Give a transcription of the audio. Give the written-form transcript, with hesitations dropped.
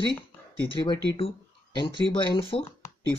T3 by T2, N3 by N4, T4.